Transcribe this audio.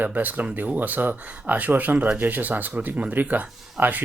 अभ्यासक्रम देऊ, असं आश्वासन राज्याचे सांस्कृतिक मंत्री आशिष.